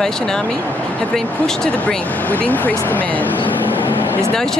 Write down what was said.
Salvation Army have been pushed to the brink with increased demand. There's no